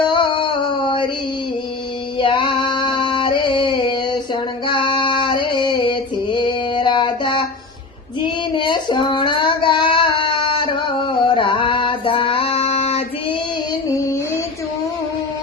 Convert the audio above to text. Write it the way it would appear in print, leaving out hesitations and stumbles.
દોરિયા રે શણગારે છે રાધા જીને શણગારો રાધાજીની.